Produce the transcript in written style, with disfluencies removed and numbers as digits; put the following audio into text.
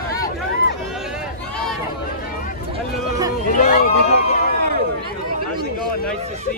Hello. Hello. How's it going? Nice to see